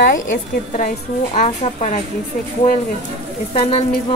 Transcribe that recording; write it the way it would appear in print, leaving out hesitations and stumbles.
Es que trae su asa para que se cuelgue. Están al mismo